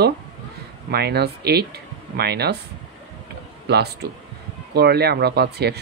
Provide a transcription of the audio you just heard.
Minus 8 minus plus 2 করলে আমরা পাচ্ছি।